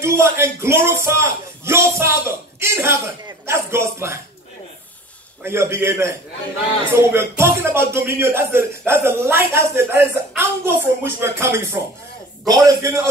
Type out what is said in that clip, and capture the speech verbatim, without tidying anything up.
Do what? And glorify your Father in heaven. That's God's plan. And you're a big amen. Amen. So when we're talking about dominion, that's the that's the light, that's the that is the angle from which we're coming from. God has given us.